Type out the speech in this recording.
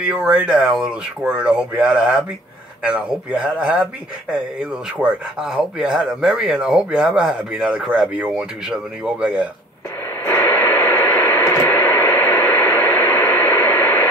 Right now, little squirt. I hope you had a happy, and I hope you had a happy, hey, little squirt. I hope you had a merry, and I hope you have a happy, not a crappy year. 127 New York back out.